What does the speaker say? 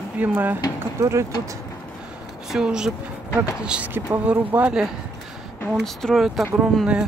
Любимая, которые тут все уже практически повырубали. Он строит огромные.